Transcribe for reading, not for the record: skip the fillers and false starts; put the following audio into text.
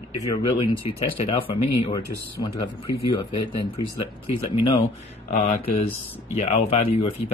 If you're willing to test it out for me or just want to have a preview of it, then please let me know, because yeah, I'll value your feedback.